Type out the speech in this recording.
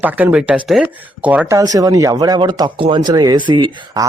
పక్కన పెట్టేస్తే కొరటాల శివని ఎవడెవడు తక్కువ అంచనా వేసి.